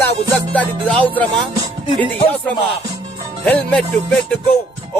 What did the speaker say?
చస్తాడు. ఇది అవసరమా? ఇది అవసరమా? హెల్మెట్ పెట్టుకో.